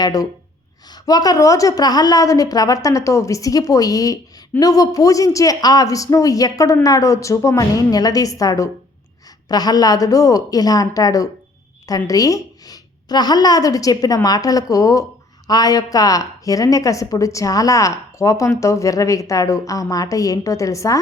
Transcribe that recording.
ఒకరోజు ప్రహ్లాదుని ప్రవర్తనతో విసిగిపోయి నువ్వు పూజించే ఆ విష్ణువు ఎక్కడున్నాడో చూపమని నిలదీస్తాడు. ప్రహ్లాదుడు ఇలా అంటాడు, తండ్రి, ప్రహ్లాదుడు చెప్పిన మాటలకు ఆ యొక్క హిరణ్యకశిపుడు చాలా కోపంతో విర్రవీగుతాడు. ఆ మాట ఏంటో తెలుసా?